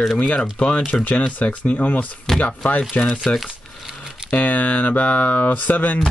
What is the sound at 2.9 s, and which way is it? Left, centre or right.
Speech, left.